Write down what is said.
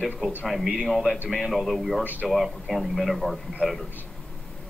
Difficult time meeting all that demand, although we are still outperforming many of our competitors.